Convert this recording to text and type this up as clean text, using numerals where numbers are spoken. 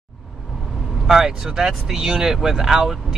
Alright, so that's the unit without